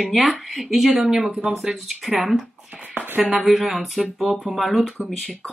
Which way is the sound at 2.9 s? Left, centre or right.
Right.